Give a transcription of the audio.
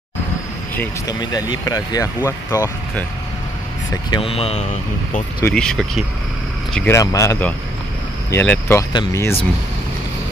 Gente, estamos indo ali para ver a Rua Torta. Isso aqui é um ponto turístico aqui de Gramado, ó. E ela é torta mesmo.